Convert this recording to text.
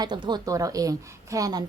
ต้องโทษตัวเราเอง แค่นั้น